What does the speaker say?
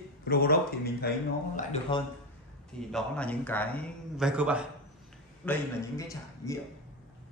Roborock thì mình thấy nó lại được hơn. Thì đó là những cái về cơ bản. Đây là những cái trải nghiệm.